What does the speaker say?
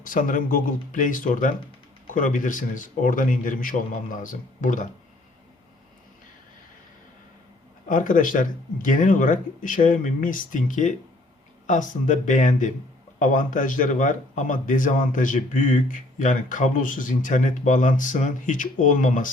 Sanırım Google Play Store'dan kurabilirsiniz. Oradan indirmiş olmam lazım. Buradan. Arkadaşlar, genel olarak Xiaomi Mi Stick'i aslında beğendim. Avantajları var ama dezavantajı büyük. Yani kablosuz internet bağlantısının hiç olmaması.